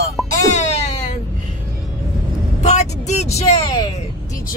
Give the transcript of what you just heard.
And Party DJ, DJ.